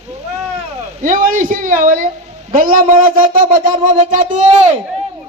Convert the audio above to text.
એ વળી શેવી આવે લે? ગલ્લા મળે છે તો બજારમાં વેચાતી.